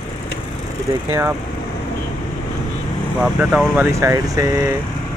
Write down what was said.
ये देखें आप, वापडा टाउन वाली साइड से।